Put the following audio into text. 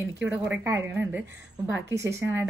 എനിക്കിവിടെ കുറേ കാര്യങ്ങളുണ്ട്. ബാക്കി വിശേഷങ്ങളായിട്ട്.